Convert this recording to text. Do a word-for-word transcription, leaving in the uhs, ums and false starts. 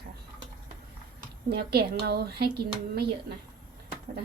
แมวแก่ของเราให้กินไม่เยอะนะ